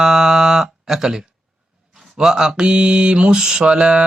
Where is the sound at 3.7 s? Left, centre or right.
Right.